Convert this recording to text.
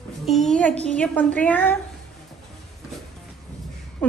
Y aquí yo pondría un